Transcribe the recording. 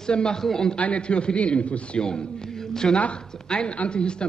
Machen und eine Theophyllininfusion. Zur Nacht ein Antihistamin.